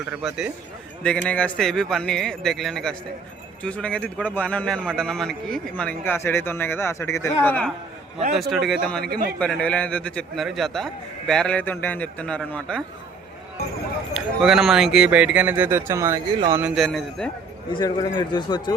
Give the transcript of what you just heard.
తిరుపతి దిగనే కాస్తే ఏబీ పన్ని దిగలేని కాస్తే చూసుకోవడానికి అయితే ఇది కూడా బాగానే ఉన్నాయి అనమాట అన్న. మనకి ఇంకా ఆ సైడ్ అయితే ఉన్నాయి కదా, ఆ సైడ్కి తెలిపోదాం. మొత్తం స్టోర్కి అయితే మనకి 32,000 అనేది అయితే చెప్తున్నారు జత. బేరాలు అయితే ఉంటాయని చెప్తున్నారు అనమాట. ఓకేనా, మనకి బయటకు అనేది అయితే వచ్చాం. మనకి లోన్ నుంచి అనేది అయితే ఈ సైడ్ కూడా మీరు చూసుకోవచ్చు.